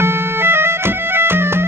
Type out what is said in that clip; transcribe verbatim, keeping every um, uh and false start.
(no speech)